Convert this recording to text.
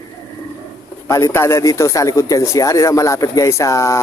Palitada dito sa likod kan CR, isa malapit guys sa